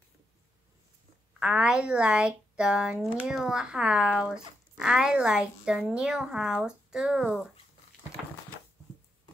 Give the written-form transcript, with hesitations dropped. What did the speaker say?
I like the new house. I like the new house too.